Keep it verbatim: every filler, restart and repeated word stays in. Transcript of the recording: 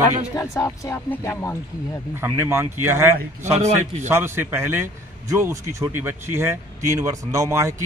Commissioner साहब से आपने क्या मांग की है अभी? हमने मांग किया है सबसे सबसे पहले जो उसकी छोटी बच्ची है तीन वर्ष नौ माह की।